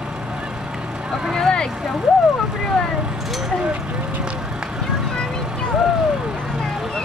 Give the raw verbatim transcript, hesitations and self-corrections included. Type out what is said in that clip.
Open your legs. Go woo! Open your legs. Woo!